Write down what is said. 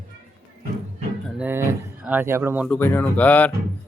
અને આ છે આપણે મોન્ટુભાઈનું ઘર.